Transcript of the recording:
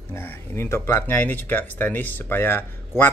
Nah, ini untuk platnya ini juga stainless supaya kuat.